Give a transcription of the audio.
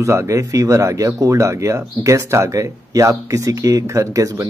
आ गए, फीवर आ गया, कोल्ड आ गया, गेस्ट आ गए, या आप किसी के घर गेस्ट बन।